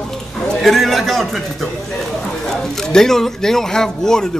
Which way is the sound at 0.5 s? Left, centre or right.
Centre.